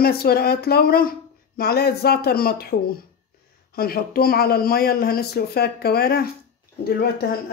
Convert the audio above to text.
5 ورقات لورا، معلقة زعتر مطحون، هنحطهم على المية اللي هنسلق فيها الكوارع. دلوقتي.